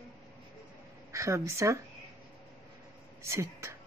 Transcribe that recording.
5، 6.